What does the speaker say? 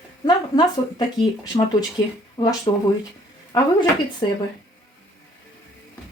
Нас такі шматочки влаштовують, а ви вже під себе.